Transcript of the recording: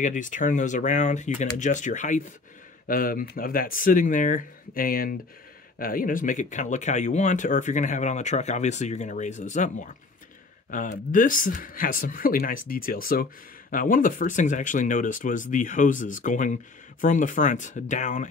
You got to just turn those around. You can adjust your height of that sitting there, and just make it kind of look how you want. Or if you're going to have it on the truck, obviously you're going to raise those up more. This has some really nice details. So one of the first things I actually noticed was the hoses going from the front down.